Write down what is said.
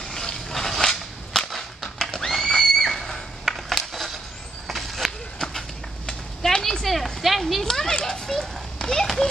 Dennis, Dennis. Mama, do you see?